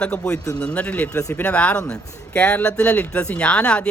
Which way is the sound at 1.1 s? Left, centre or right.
Left.